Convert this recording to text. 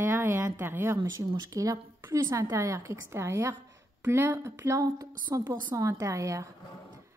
Et intérieur ماشي مشكلة، plus intérieur qu'extérieur. Plante 100% intérieur.